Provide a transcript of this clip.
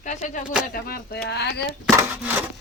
कशाच्या गुलाट्या मारतोय अग?